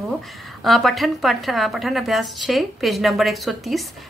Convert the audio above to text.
पठन अभ्यास 6, page number 130।